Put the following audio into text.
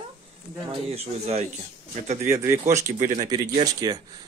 Да. Мои ж вы зайки. Это две кошки были на передержке.